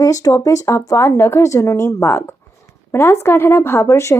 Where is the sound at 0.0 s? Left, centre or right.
Left.